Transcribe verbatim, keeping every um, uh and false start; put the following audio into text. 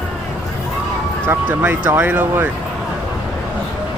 ชักจะไม่จอยแล้วเว้ย